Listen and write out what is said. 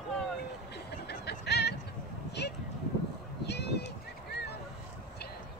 Yay, good girl.